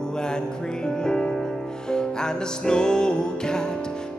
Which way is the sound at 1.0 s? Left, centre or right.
Centre.